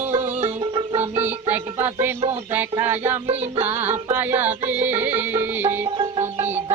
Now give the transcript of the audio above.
আমি একবার যেন দেখাই আমি না পায়া রে আমি।